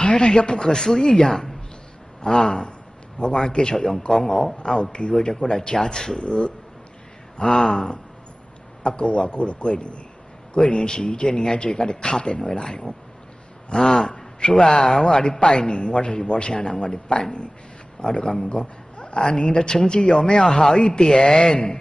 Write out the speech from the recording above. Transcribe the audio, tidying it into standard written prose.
哎呀，不可思议呀！啊，我讲继续用讲哦，啊，有机会再过来加持。啊，过偌久就过年，过年时这年仔济共你敲电话来哦。啊，叔啊，我共你拜年，我就是无啥人，我共你拜年，我就共问讲，啊，你的成绩有没有好一点？